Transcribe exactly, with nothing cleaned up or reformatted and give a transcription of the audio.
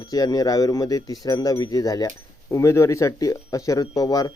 यांनी रावेरमध्ये तिसऱ्यांदा विजयी झाल्या. उमेदवारीसाठी शरद पवार.